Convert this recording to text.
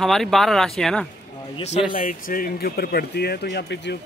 हमारी 12 राशि है ना, ये सनलाइट से इनके ऊपर पड़ती है, तो यहाँ पे जो।